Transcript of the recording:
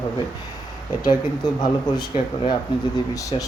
হবে। এটা কিন্তু ভালো পরিষ্কার করে, আপনি যদি বিশ্বাস।